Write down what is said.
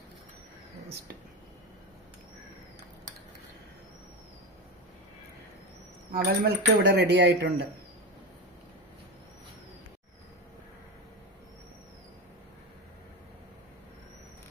അവൽ മിൽക്ക് ഇവിടെ റെഡി ആയിട്ടുണ്ട്.